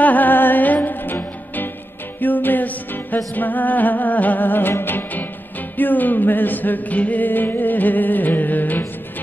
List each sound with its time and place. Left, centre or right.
0.0 s music: left